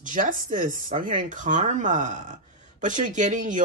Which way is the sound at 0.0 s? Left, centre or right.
Right.